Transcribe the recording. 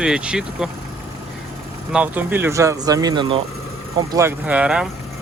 Чітко. На автомобілі вже замінено комплект ГРМ.